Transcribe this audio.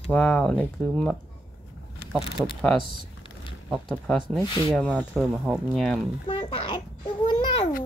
វ៉ាវនេះគឺមឹក octopus។ Octopus នេះគឺយកមកធ្វើម្ហូបញ៉ាំ។ មកតែទូនៅ។